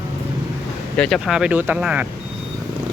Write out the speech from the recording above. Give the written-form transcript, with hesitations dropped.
เดี๋ยวจะพาไปดูตลาด